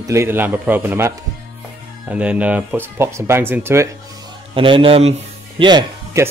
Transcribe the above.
Delete the Lamboprobe on the map, and then put some pops and bangs into it, and then yeah, get